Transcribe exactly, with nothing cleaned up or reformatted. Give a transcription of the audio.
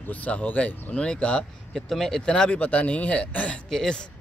गुस्सा हो गए। उन्होंने कहा कि तुम्हें इतना भी पता नहीं है कि इस।